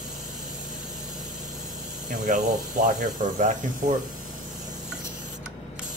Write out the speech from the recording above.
And we got a little slot here for a vacuum port.